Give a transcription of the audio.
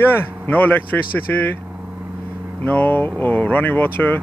Yeah, no electricity, no running water.